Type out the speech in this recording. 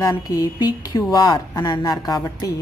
దానికి PQR అని అన్నారు కాబట్టి.